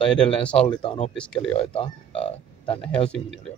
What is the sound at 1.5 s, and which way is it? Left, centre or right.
Speech, left.